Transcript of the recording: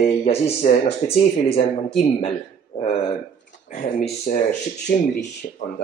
Ja siis noh, spetsiifilisem on kimmel, mis Schimmlich on.